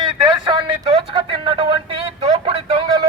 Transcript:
దేశాన్ని దోచుకు తిన్నటువంటి దోపిడి దొంగలు.